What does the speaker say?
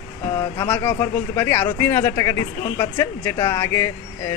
ধামাকা অফার বলতে পারি, আরও 3000 টাকা ডিসকাউন্ট পাচ্ছেন, যেটা আগে।